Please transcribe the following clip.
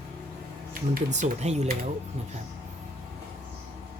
มันเป็นสูตรให้อยู่แล้วนะครับ